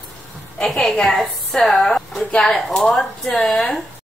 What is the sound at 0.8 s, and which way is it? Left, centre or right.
A woman's voice, centre.